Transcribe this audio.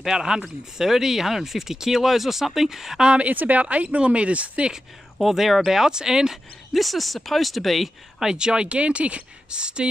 About 130, 150 kilos or something. It's about 8 millimeters thick or thereabouts, and this is supposed to be a gigantic steel.